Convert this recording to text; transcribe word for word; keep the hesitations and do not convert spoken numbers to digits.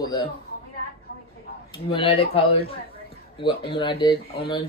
Though. When I did college, when I did online.